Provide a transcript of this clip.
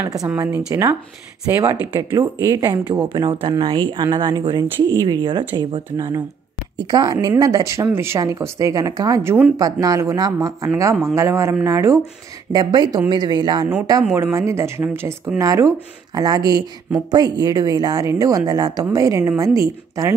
సంబంధించిన సేవా టికెట్లు ఏ టైంకి ఓపెన్ అవుతున్నాయి అన్నదాని గురించి ఈ వీడియోలో చేయబోతున్నాను. ఇక నిన్న దర్శనం విషయానికి వస్తే గనక జూన్ 14న అనగా మంగళవారం నాడు 79,103 మంది దర్శనం చేసుకున్నారు. అలాగే 37,292 మంది.